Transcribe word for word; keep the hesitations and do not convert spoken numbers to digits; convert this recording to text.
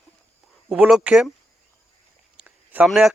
উপলক্ষে সামনে এক।